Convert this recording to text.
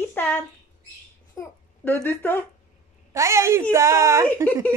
Ethan. ¿Dónde está? ¡Ay, ahí está!